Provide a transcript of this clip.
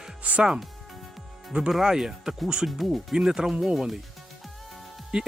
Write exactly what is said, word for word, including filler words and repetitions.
Сам вибирає таку судьбу, він не травмований. І